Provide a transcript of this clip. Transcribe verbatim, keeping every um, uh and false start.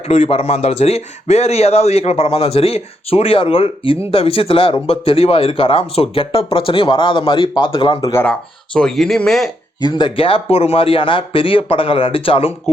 அட்லூரி படமாக இருந்தாலும் சரி, வேறு ஏதாவது இயக்குனர் படமாக இருந்தாலும் சரி, சூர்யா அவர்கள் இந்த விஷயத்தில் ரொம்ப தெளிவாக இருக்காராம். ஸோ கெட்டப் பிரச்சனையும் வராத மாதிரி பார்த்துக்கலான் இருக்காராம். ஸோ இனிமே இந்த கேப் ஒரு மாதிரியான பெரிய படங்களை நடித்தாலும்.